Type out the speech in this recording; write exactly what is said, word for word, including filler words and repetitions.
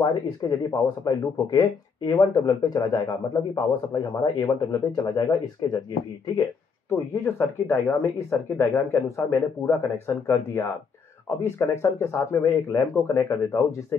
Wire इसके जरिए power supply loop होके ए वन टर्मिनल पे चला जाएगा, मतलब कि पावर सप्लाई हमारा ए वन टर्मिनल पे चला जाएगा इसके जरिए भी, ठीक है। तो ये जो सर्किट डायग्राम है, इस सर्किट डायग्राम के अनुसार मैंने पूरा कनेक्शन कर दिया। अब इस कनेक्शन के साथ में मैं एक लैंप को कनेक्ट कर देता हूँ, जिससे।